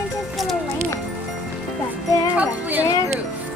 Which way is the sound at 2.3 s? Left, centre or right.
Right.